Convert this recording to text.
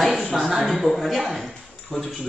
I pana my poprawiamy. Chodzi przede